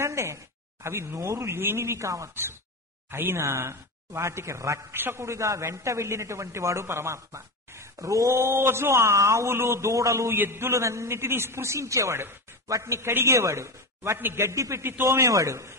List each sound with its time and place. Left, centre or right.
0.0 s a sound: right
0.8 s a man's voice: right
4.9 s a man's voice: right
8.4 s a man's voice: right
12.6 s a man's voice: right
14.8 s a man's voice: right
15.2 s a man's voice: right